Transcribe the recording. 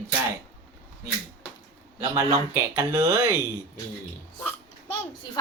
ใช่ นี่ แล้วมาลองแกะกันเลย นี่ เป็น สีฟ้า